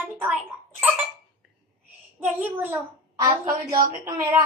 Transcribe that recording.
भी तो आएगा। जल्दी बोलो। आपका भी ब्लॉग है कि मेरा?